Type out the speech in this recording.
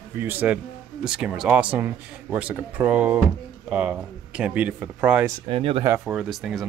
Review said the skimmer is awesome, it works like a pro, can't beat it for the price, and the other half where this thing is an